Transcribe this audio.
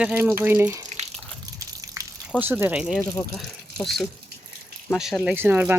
দেখাই মো বইনে কচু দেখাইলে, এই দেখো কচু মাশাআল্লাহ। এখানে আমার।